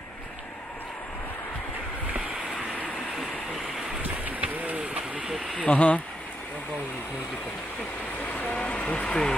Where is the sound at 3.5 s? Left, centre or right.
Centre.